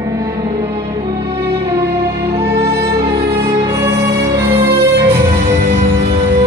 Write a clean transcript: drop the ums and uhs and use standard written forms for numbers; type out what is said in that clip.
(no speech)